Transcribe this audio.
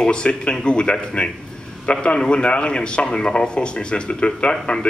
For å sikre en god dekning. Dette er noe næringen sammen med Havforskningsinstituttet kan.